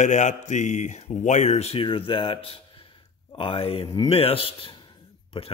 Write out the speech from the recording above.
At the wires here that I missed.